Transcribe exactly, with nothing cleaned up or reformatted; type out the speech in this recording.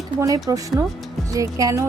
মনে প্রশ্ন যে কেন।